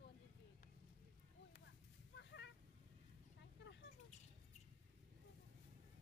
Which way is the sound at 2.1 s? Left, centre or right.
Left.